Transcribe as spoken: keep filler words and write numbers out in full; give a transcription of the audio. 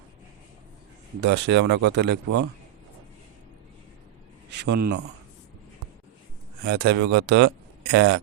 দশে আমরা কত লিখব? শূন্য। হ্যাঁ, থাকবে কত? এক।